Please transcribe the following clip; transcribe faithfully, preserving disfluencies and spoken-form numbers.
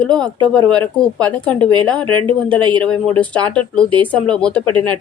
October వరకు పదకొండు వేల రెండు వందల ఇరవై మూడు స్టార్టప్లు దేశంలో మూతపడినట్లు.